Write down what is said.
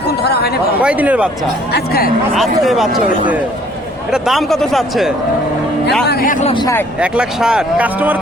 কয়দিনের বাচ্চা? আজকে। আজকে বাচ্চা হয়েছে। এটা দাম কত চাচ্ছে? 1,60,000। 1,60,000। কাস্টমার।